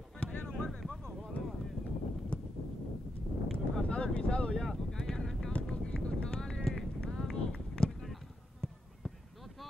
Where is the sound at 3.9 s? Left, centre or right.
Left.